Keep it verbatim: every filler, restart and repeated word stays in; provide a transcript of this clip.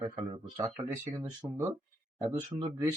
কালারের উপর। চারটা ড্রেসই কিন্তু সুন্দর, এত সুন্দর ড্রেস।